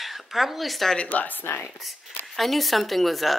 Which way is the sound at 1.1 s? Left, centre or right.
Left.